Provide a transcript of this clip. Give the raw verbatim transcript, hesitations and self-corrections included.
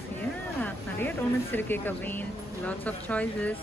Yeah, நிறைய doughnuts இருக்கே Kavin. Lots of choices.